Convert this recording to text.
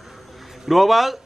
Global.